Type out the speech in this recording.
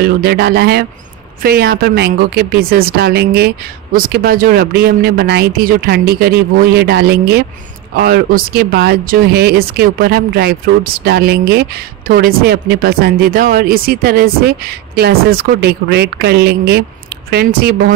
फलूदा डाला है। फिर यहाँ पर मैंगो के पीसेस डालेंगे। उसके बाद जो रबड़ी हमने बनाई थी जो ठंडी करी वो ये डालेंगे। और उसके बाद जो है इसके ऊपर हम ड्राई फ्रूट्स डालेंगे थोड़े से अपने पसंदीदा, और इसी तरह से ग्लासेस को डेकोरेट कर लेंगे। फ्रेंड्स ये बहुत।